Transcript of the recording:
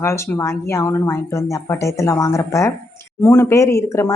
மகாலட்சுமி வாங்கி ஆகணும்னு வாங்கிட்டு வந்தேன். அப்பா டயத்தில் வாங்குறப்ப 3 பேர் இருக்கிற மாதிரி.